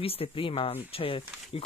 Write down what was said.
Viste prima, cioè in